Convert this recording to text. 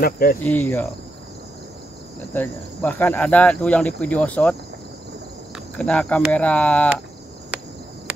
Enak, guys. Iya. Katanya. Bahkan ada tuh yang di video shot kena kamera.